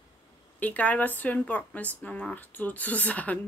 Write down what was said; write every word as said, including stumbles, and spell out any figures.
Egal, was für einen Bockmist man macht, sozusagen.